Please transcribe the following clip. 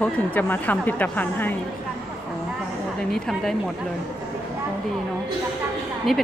เขาถึงจะมาทำผลิตภัณฑ์ให้ อ๋อค่ะโอ้ในนี้ทำได้หมดเลย โอ้ดีเนาะ นี่เป็น